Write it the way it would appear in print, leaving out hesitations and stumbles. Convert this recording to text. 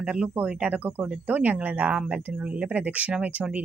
കൗണ്ടറിൽ പോയിട്ട് അതൊക്കെ കൊടുത്തു. ഞങ്ങളിതാ അമ്പലത്തിനുള്ളിൽ പ്രദക്ഷിണം വെച്ചുകൊണ്ടിരിക്കും.